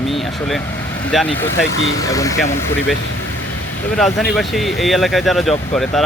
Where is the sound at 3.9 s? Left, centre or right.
Centre.